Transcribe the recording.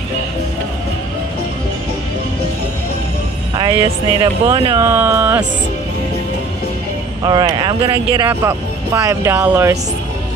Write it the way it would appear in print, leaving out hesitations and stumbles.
I just need a bonus. All right, I'm gonna get up at $5.